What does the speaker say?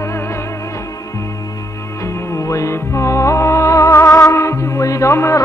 ជួយផងជួយដំ។